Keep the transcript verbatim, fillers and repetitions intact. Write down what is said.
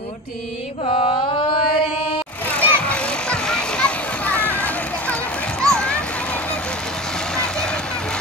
मुट्ठी भरी।